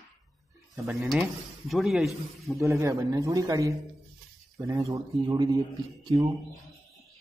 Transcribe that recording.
બંનેને જોડી દઈશું. મુદ્દો લખીએ, બંને જોડી કાઢીએ. બંનેને જોડી દઈએ, PQ.